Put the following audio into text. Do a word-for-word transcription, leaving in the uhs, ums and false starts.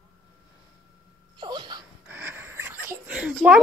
I can't see you. Why?